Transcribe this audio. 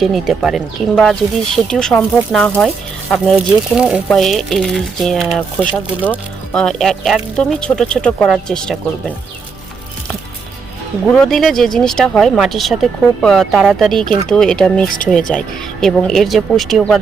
নিতে পারেন, কিংবা যদি সেটিও সম্ভব না হয় আপনারা যে কোনো উপায়ে এই যে খোসাগুলো একদমই ছোট ছোট করার চেষ্টা করবেন। গুঁড়ো দিলে যে জিনিসটা হয়, মাটির সাথে খুব তাড়াতাড়ি কিন্তু এটা মিক্সড হয়ে যায় এবং এর যে পুষ্টি উপাদান।